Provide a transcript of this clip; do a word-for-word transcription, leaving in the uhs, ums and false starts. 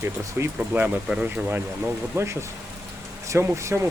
Про свої проблеми, переживання. Але водночас в цьому всьому.